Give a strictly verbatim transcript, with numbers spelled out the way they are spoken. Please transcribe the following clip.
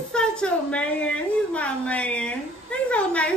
Such a man. He's my man. He's so nice.